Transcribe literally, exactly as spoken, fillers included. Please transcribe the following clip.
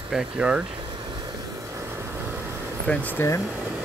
Backyard. Fenced in.